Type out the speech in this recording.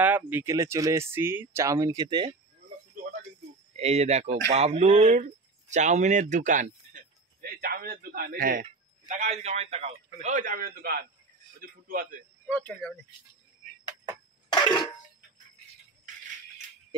বিকেলে চলে এসেছি চাউমিন খেতে। এই যে দেখো বাবলুর চাউমিনের দোকান। এই চাউমিনের দোকান, হ্যাঁ। তাকাও এদিকে, আমার তাকাও। ওই চাউমিনের দোকান, ওই যে ফুটু আছে। চলে যাবে।